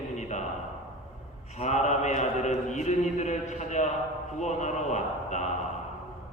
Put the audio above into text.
때문이다. 사람의 아들은 잃은 이들을 찾아 구원하러 왔다.